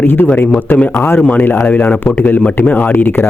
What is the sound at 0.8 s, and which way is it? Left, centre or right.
Speech, left.